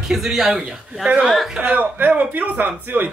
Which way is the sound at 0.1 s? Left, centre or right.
Centre.